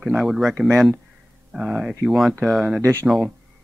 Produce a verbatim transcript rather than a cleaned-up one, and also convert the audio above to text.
And I would recommend, uh, if you want uh, an additional